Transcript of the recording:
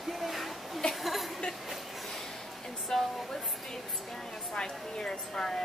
And so what's the experience like here as far